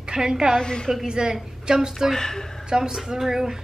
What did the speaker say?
10,000 cookies and then jumps through.